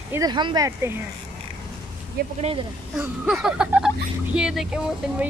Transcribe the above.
इधर हम बैठते हैं। ये पकड़े इधर। ये देखे मोहसिन भाई।